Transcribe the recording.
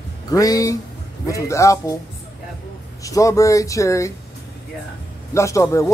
Green, which was the apple. Apple. Strawberry, cherry. Yeah. Not strawberry.